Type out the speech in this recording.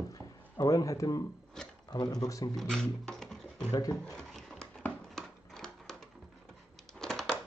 اولا هيتم عمل unboxing لل package.